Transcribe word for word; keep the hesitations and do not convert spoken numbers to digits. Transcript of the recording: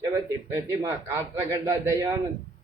Satyavathi, Pratima, Katragadda Dayanand.